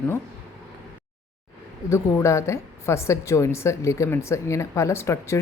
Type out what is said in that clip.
ഇതുകൂടാതെ facet joints, ligaments, ഇങ്ങനെ പല സ്ട്രക്ചേഴ്സ്.